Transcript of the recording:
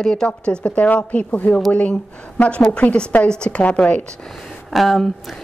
Adopters, but there are people who are willing, much more predisposed to collaborate.